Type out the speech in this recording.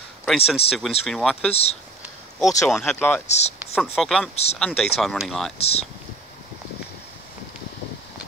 Rain sensitive windscreen wipers, auto on headlights, front fog lamps and daytime running lights.